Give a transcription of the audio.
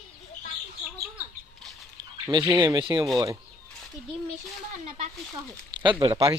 মেশিনে মেশিনে বয়। কি ডিম মেশিনে বহান না পাখি সহ? হ্যাঁ বেটা, পাখি।